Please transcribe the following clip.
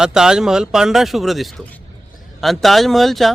हा ताजमहल पांढरा शुभ्र दिसतो आणि ताजमहलच्या.